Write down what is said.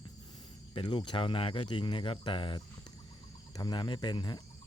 เป็นลูกชาวนาก็จริงนะครับ แต่ ทำนาไม่เป็นฮะ